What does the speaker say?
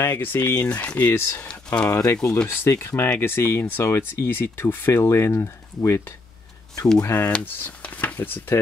Magazine is a regular stick magazine, so it's easy to fill in with two hands. It's a